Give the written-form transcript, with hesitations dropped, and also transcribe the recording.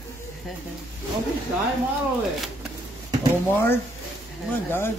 Don't be shy, model it. Omar, come on, guys.